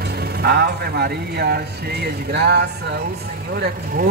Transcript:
Ave Maria, cheia de graça, o Senhor é convosco.